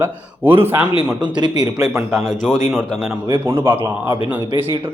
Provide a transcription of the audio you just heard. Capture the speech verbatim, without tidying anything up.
ஒரு ஃபேமிலி மட்டும் திருப்பி ரிப்ளை பண்ணிட்டாங்க. ஜோதின்னு ஒருத்தங்க, நம்ம போய் பொண்ணு பார்க்கலாம் அப்படின்னு வந்து பேசிக்கிட்டு.